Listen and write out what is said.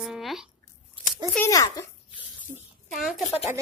Di sini atuh. Jangan cepat ada.